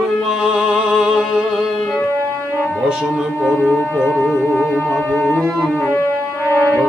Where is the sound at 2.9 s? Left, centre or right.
Centre.